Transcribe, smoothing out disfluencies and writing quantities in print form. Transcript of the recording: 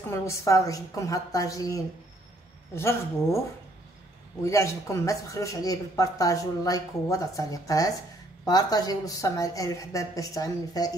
الوصفة وعجبكم هاد الطاجين جربوه، وإلا عجبكم ما تبخلوش عليه بال partage وال like ووضع تعليقات. بارطاجيو الوصفة مع الأهل والحباب باش تعم الفائدة.